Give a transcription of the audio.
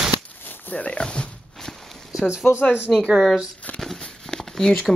There they are. So it's full-size sneakers, huge.